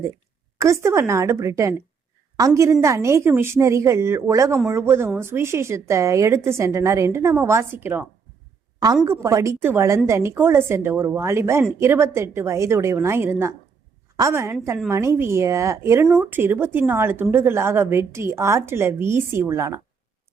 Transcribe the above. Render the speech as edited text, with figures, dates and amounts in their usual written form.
கிறிஸ்தவ நாடு பிரிட்டன். அங்கிருந்த அநேக மிஷினரிகள் உலகம் முழுவதும் சுவிசேஷத்தை எடுத்து சென்றனர் என்று நம்ம வாசிக்கிறோம். அங்கு படித்து வளர்ந்த நிக்கோலஸ் என்ற ஒரு வாலிபன் 28 வயதுடையவனாய் இருந்தான். அவன் தன் மனைவிய 224 துண்டுகளாக வெட்டி ஆற்றில வீசி உள்ளானான்.